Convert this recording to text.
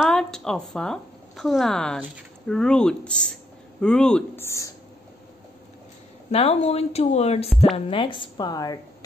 Part of a plant. Roots. Roots. Now moving towards the next part.